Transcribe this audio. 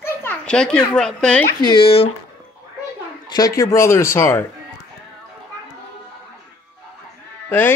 Check your thank you. Check your brother's heart. Thank.